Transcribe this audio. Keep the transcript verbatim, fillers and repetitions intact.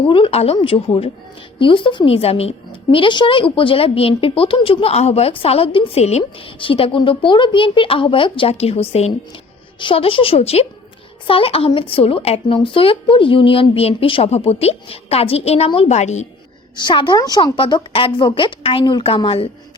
জহুরুল আলম জহুর, ইউসুফ নিজামী, মিরসরাই উপজেলা বিএনপির প্রথম যুগ্ম আহ্বায়ক সালাউদ্দিন সেলিম, সীতাকুণ্ড পৌর বিএনপির আহ্বায়ক জাকির হোসেন, সদস্য সচিব সালেহ আহমেদ সলু, এক নং সৈয়দপুর ইউনিয়ন বিএনপির সভাপতি কাজী এনামুল বাড়ি, সাধারণ সম্পাদক অ্যাডভোকেট আইনুল কামাল।